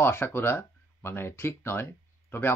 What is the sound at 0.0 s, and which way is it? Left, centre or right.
Speech, left.